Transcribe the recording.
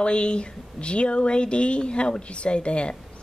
Goad? How would you say that?